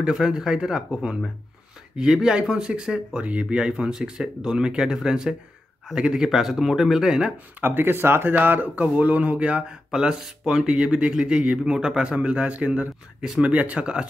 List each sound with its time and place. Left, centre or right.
0.0 s speech: centre
7.6 s speech: right
8.4 s speech: right